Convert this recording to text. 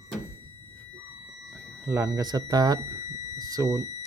รันก็สตาร์ท 0